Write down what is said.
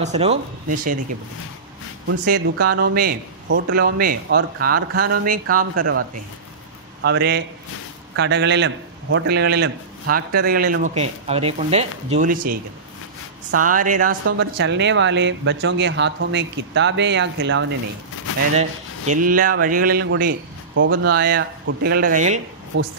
അവസരവും നിഷേധിക്കപ്പെട്ടു. ഉൻസെ ദുക്കാനോ may ഹോട്ടലോ may our കാർഖാനോ may calm കർവാത്തെ high. അവരെ കടകളിലും ഹോട്ടലുകളിലും ഫാക്ടറികളിലുമൊക്കെ അവരെ കൊണ്ട് ജോലി ചെയ്യിക്കുന്നു. സാരെ രാസ്തോം പർ ചലനെ വാലെ ബച്ചോं के ഹാഥോं में കിതാബേ യാ ഖിലാവനെ നഹീ. അതായത് എല്ലാ വഴികളിലും കൂടി പോകുന്നതായ കുട്ടികളുടെ കയ്യിൽ പുസ്തകം.